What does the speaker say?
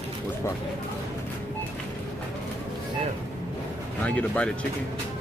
What's poppin'? Yeah. Can I get a bite of chicken?